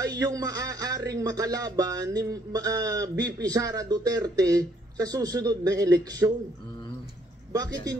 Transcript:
Ay yung maaaring makalaban ni VP Sara Duterte sa susunod na eleksyon. Bakit hindi